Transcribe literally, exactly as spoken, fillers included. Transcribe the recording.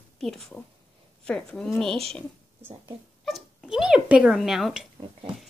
Beautiful. For information. Is that good? That's, you need a bigger amount. Okay.